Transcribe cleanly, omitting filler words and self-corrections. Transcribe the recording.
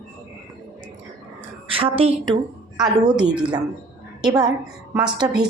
সাথে একটু আলুও দিয়ে দিলাম। এবার মাছটা ভেজে।